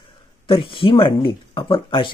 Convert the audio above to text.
तर ही मांडणी आपण अशा.